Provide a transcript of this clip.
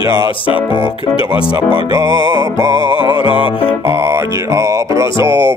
Сапог, два сапога пара, они образованы.